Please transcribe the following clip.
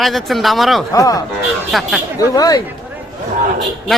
যাচ্ছেন দাম আরো? ভাই। না।